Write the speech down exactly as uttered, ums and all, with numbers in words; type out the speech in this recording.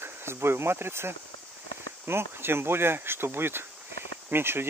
Сбой в матрице. Ну, тем более, что будет меньше людей.